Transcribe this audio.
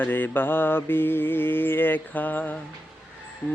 বাবি এখা।